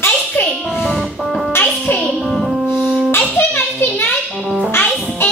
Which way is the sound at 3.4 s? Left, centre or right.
Left.